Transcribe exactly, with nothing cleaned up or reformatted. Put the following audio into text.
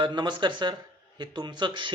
नमस्कार सर, हे तुमचं.